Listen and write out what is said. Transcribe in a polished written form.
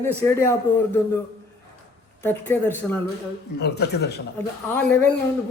ಸೇಡಿ ಆಪುವರದ್ದೊಂದು ತಥ್ಯ ದರ್ಶನ ಅಲ್ವ? ಹೌದು, ಸತ್ಯ ದರ್ಶನ. ಅದು ಆ ಲೆವೆಲ್ನ ಒಂದು.